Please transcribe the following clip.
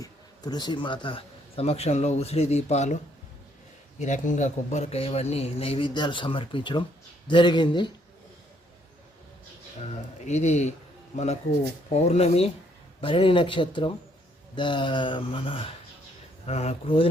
తులసి మాత సమక్షంలో ఉసిరి దీపాలు, ఈ రకంగా కొబ్బరికాయ ఇవన్నీ నైవేద్యాలు సమర్పించడం జరిగింది. ఇది మనకు పౌర్ణమి భరణి నక్షత్రం మన క్రోధి.